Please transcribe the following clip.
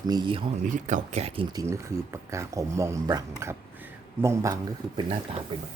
มียี่ห้อนี้ที่เก่าแก่จริงๆ ก็คือปากกาของมองบลังครับ มองบลังก็คือเป็นหน้าตาเป็นแบบ